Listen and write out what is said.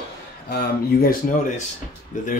You guys notice that there's